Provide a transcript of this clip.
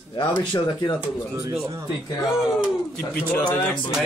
Já bych šel taky na tohle. Ty krávo. Ti piče, já teď.